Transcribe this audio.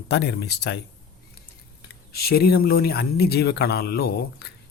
నిర్మిస్తాయి. శరీరంలోని అన్ని జీవకణాలలో